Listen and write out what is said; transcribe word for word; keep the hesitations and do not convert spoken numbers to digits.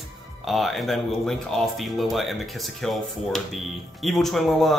Uh, and then we'll link off the Lila and the Ki-sikil for the Evil Twin Lila.